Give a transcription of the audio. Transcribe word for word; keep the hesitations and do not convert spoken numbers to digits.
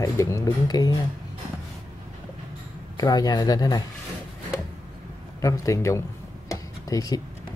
Thể dựng đứng cái cái bao da này lên thế này, rất là tiện dụng. Thì khi.